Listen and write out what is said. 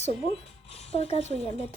Subów. Pokazujemy.